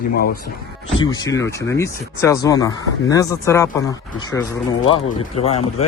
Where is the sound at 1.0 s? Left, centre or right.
Centre.